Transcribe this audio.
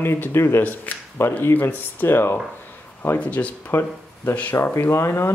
Need to do this, but even still, I like to just put the Sharpie line on.